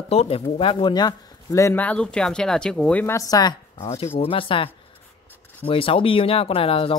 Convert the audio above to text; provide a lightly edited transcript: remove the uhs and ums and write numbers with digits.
Tốt để vụ bác luôn nhá. Lên mã giúp cho em sẽ là chiếc gối massage. Đó, chiếc gối massage 16 bi nhá, con này là dòng.